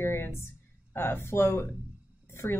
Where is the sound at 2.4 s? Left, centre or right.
Left.